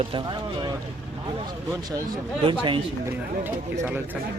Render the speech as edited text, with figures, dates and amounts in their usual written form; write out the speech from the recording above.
280. 280 दिला. ठीक आहे, चालेल चालेल.